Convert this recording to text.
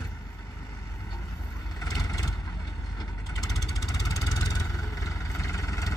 (no speech)